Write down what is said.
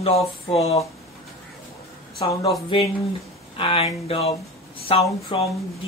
Sound of wind and sound from